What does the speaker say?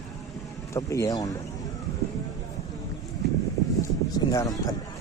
తప్ప ఏముండదు. సింగారం తల్లి.